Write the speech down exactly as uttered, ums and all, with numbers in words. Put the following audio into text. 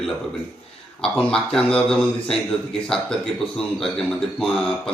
जिल्हा परभणी. आपण मागच्या अंदाजामध्ये सांगितलं होतं की सात तारखेपासून राज्यामध्ये.